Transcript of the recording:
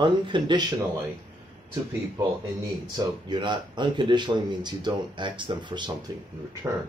Unconditionally to people in need. So you're not, unconditionally means you don't ask them for something in return.